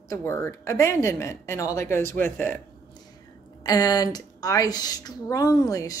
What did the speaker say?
the word abandonment and all that goes with it. And I strongly,